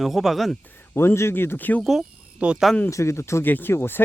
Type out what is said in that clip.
호박은 원주기도 키우고 또 딴 주기도 두 개 키우고 세.